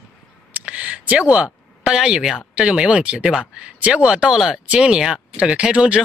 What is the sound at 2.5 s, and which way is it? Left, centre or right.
A woman's voice, centre.